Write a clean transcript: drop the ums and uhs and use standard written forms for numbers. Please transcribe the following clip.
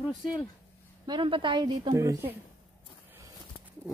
Brussels. Meron pa tayo ditong Brussels.